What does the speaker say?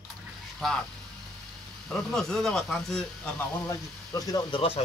Start. رټ نو زه دا وطن چې ارناون لګي. رټ کې دا درس.